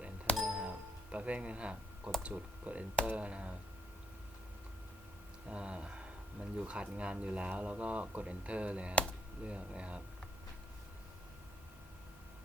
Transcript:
Enter นะครับ ประเภทเงินหักกดจุดกด Enter นะครับ มันอยู่ขัดงานอยู่แล้ว แล้วก็กด Enter เลยครับ เลือกเลยครับ